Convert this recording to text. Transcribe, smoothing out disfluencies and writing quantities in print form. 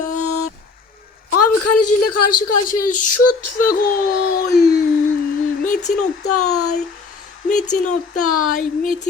Abi kaleciyle karşı karşıya, şut ve gol. Metin Oktay. Metin Oktay. Metin.